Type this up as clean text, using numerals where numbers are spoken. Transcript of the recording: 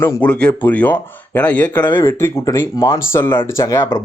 உங்களுக்கே புரியும். ஏன்னா ஏற்கனவே வெற்றி கூட்டணி மான்ஸ்டரில் நடித்தாங்க. அப்புறம்.